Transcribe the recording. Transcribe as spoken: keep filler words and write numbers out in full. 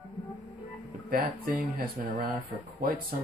But that thing has been around for quite some